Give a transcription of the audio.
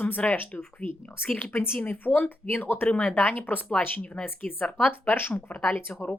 Зрештою в квітні, оскільки пенсійний фонд, він отримає дані про сплачені внески з зарплат в першому кварталі цього року.